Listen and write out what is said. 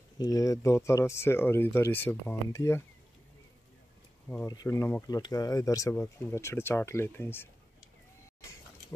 ये दो तरफ से और इधर इसे बांध दिया और फिर नमक लटकाया। इधर से बाकी बछड़े चाट लेते हैं इसे।